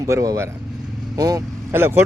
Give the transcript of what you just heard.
ભરવા વાળા. હું એટલે ખોટું.